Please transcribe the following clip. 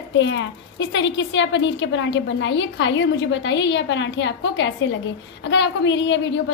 सकते हैं। इस तरीके से आप पनीर के पराठे बनाइए, खाइए और मुझे बताइए यह पराठे आपको कैसे लगे। अगर आपको मेरी यह वीडियो